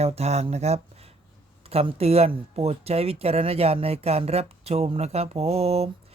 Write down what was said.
วทางนะครับ คำเตือนโปรดใช้วิจารณญาณในการรับชมนะครับผม